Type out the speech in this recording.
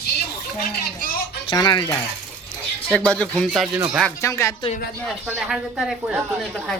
ચણાની દાળ. એક બાજુ ફૂમતાજીનો ભાગ, ચમ કે આજ તો યુવરાજને હોસ્પિટલ હાર જતા રહે, કોઈ હતું નહીં એટલે ખાસ.